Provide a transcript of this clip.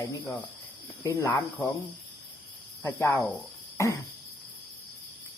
นี่ก็เป็นหลานของ พระเจ้า